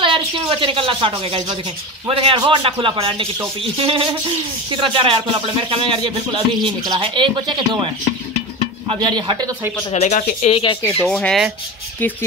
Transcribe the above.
यार इसके भी बच्चे निकलना स्टार्ट हो गए गाइस। वो देखें यार, वो अंडा खुला पड़ा है, अंडे की टोपी कितना प्यारा यार खुला पड़ा। मेरे ख्याल में यार ये बिल्कुल अभी ही निकला है। एक बच्चे के दो हैं। अब यार ये हटे तो सही पता चलेगा कि एक है कि दो हैं, किस।